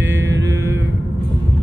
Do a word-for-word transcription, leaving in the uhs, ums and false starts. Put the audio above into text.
Bitter.